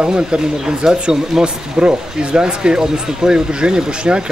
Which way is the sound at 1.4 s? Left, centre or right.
Right.